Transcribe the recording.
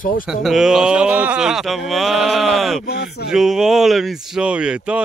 Coś tam. No, coś tam mam. Żółwole mistrzowie, to